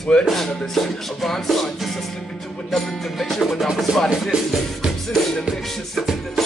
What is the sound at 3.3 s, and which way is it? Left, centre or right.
Music, centre.